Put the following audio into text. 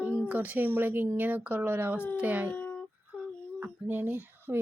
കുറച്ച് കഴിയുമ്പോഴേക്കും ഇങ്ങനെയൊക്കെ ഉള്ളൊരവസ്ഥയായി. അപ്പം ഞാൻ.